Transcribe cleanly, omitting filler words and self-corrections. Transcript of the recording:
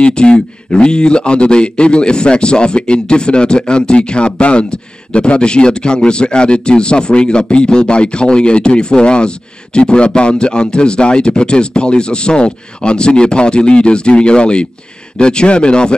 To reel under the evil effects of indefinite anti-CAB ban. The Pradesh Youth Congress added to suffering the people by calling a 24 hours Tripura Bandh on Thursday to protest police assault on senior party leaders during a rally. The chairman of